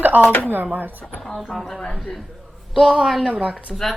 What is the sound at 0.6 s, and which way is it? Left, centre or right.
Speech, right.